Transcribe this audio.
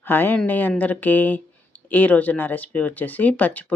Hi అండి అందరికీ. ఈరోజు నా రెసిపీ వచ్చేసి పచ్చి.